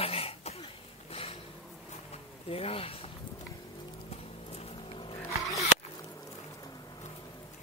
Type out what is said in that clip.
Llegamos.